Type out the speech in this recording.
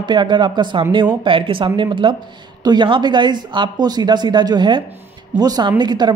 पे अगर आपका सामने हो, पैर के सामने मतलब, तो यहाँ पे गाइज आपको सीधा सीधा जो है वो सामने की तरफ।